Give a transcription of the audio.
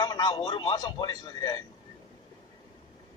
நான் ஒரு மாசம் போலீஸ் மந்திரி ஆயிடணும்.